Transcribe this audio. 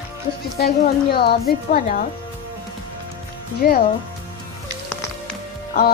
Prostě takhle měla vypadat, že jo?